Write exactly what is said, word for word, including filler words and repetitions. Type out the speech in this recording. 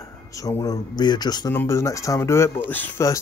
So I'm gonna readjust the numbers next time I do it, but this is first.